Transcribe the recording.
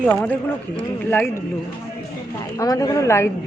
আমাদেরগুলো কি light blue? আমাদেরগুলো light.